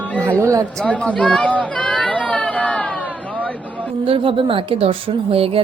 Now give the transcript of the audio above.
ভালো লাগছিল কি বলবো। সুন্দরভাবে মাকে দর্শন হয়ে গেছে।